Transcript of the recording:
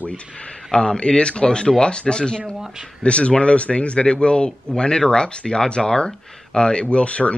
Sweet. It is close to us. This is one of those things that it will, when it erupts, the odds are, it will certainly.